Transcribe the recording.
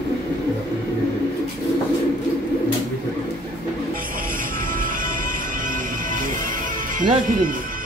ନା, ଠିକ୍ ଅଛି।